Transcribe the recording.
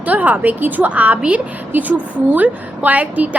হবে। কিছু আবির, কিছু ফুল, কয়েকটি।